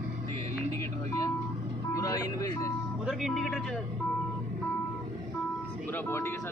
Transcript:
ठीक है, इंडिकेटर हो गया, पूरा इनबिल्ट है। उधर के इंडिकेटर पूरा बॉडी के साथ।